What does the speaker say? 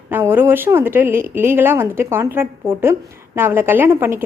நான் ஒரு வருஷம் வந்துட்டு லீகலாக வந்துட்டு கான்ட்ராக்ட் போட்டு நான் அவளை கல்யாணம் பண்ணிக்கிறேன்.